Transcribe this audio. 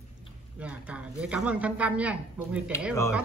Dạ, vậy cảm ơn Thanh Tâm nha, một người trẻ và có.